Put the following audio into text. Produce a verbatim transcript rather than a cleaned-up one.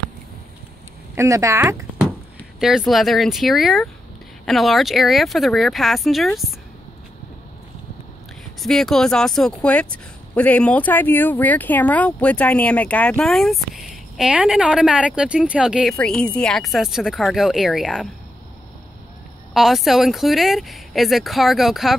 In the back, there's leather interior and a large area for the rear passengers. This vehicle is also equipped with a multi-view rear camera with dynamic guidelines and an automatic lifting tailgate for easy access to the cargo area. Also included is a cargo cover.